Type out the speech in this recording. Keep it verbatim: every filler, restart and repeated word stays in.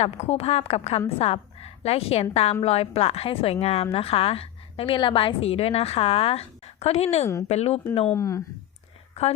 จับคู่ภาพกับคำศัพท์ และเขียนตามรอยประให้สวยงามนะคะ นักเรียนระบายสีด้วยนะคะ ข้อที่ หนึ่ง เป็นรูปนม ข้อ